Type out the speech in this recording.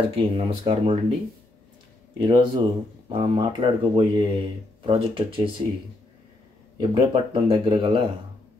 అందరికీ నమస్కారములండి. ఈరోజు మనం మాట్లాడుకోబోయే ప్రాజెక్ట్ వచ్చేసి ఇబ్రహీంపట్నం దగ్గర గల.